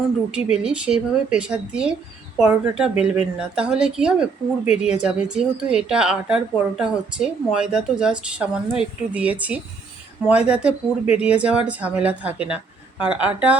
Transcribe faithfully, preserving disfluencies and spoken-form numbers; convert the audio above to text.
রুটি বেলি সেইভাবে প্রেশার দিয়ে পরোটাটা বেলবেন না, তাহলে কী হবে, পুর বেরিয়ে যাবে। যেহেতু এটা আটার পরোটা হচ্ছে, ময়দা তো জাস্ট সামান্য একটু দিয়েছি, ময়দাতে পুর বেরিয়ে যাওয়ার ঝামেলা থাকে না। আর আটা।